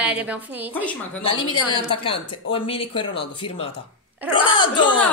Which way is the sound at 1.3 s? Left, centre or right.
Centre.